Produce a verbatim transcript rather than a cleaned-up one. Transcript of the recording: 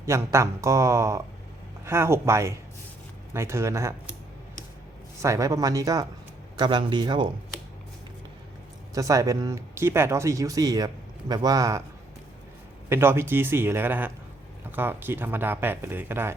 อย่างต่ำก็ ห้าหก ใบ ใน turn นะฮะ ใส่ไว้ประมาณนี้ก็กำลังดีครับผม จะใส่เป็นคีย์แปดดอสี่คิวสี่แบบแบบว่า เป็นดอ พี จี สี่เลยก็ได้ฮะ แล้วก็คีย์ธรรมดา แปด ไปเลยก็ได้